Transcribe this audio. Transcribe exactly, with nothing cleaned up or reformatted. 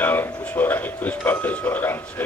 Lembu Sora itu sebagai seorang.